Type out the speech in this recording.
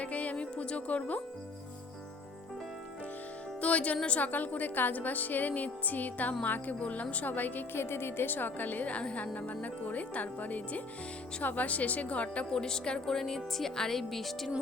আমি পুজো করব। তো ওই জন্য সকাল করে কাজ বাজ সেরে নিচ্ছি। তা মাকে বললাম সবাইকে খেতে দিতে সকালের, আর রান্নাবান্না করে তারপরে এই যে সবার শেষে ঘরটা পরিষ্কার করে নিচ্ছি। আর এই বৃষ্টির